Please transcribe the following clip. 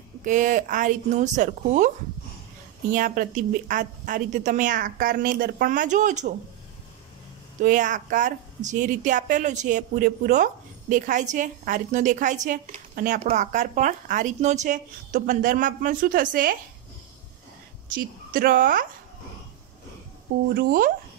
કે આ રીતનું સરખું અહીંયા આ રીતે તમે આ આકારને દર્પણમાં જુઓ છો તો એ આકાર જે રીતે આપેલો છે એ પૂરેપૂરો દેખાય છે, આ રીતનો દેખાય છે અને આપણો આકાર પણ આ રીતનો છે. તો 15માં પણ શું થશે? ચિત્ર પૂરું.